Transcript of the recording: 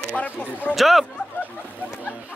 Jump!